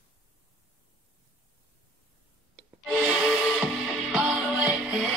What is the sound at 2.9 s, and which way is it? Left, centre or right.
Music, centre.